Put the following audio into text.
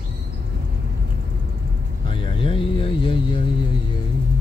Ay, ay, ay, ay, ay, ay, ay, ay.